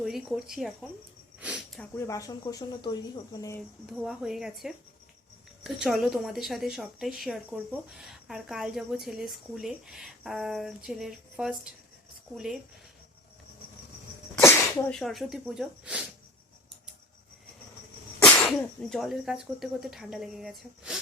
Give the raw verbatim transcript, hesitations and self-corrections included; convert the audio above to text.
তৈরি করছি এখন। ঠাকুরের বাসন কোসনও তৈরি মানে ধোয়া হয়ে গেছে। তো চলো তোমাদের সাথে সবটাই শেয়ার করব। আর কাল যাব ছেলের স্কুলে, ছেলের ফার্স্ট স্কুলে সরস্বতী পুজো। জলের কাজ করতে করতে ঠান্ডা লেগে গেছে।